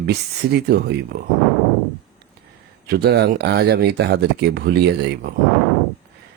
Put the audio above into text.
বিস্মৃত হইব। সুতরাং আজ আমি তাহাদেরকে ভুলিয়া যাইব।